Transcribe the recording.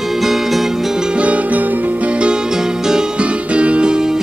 (no speech)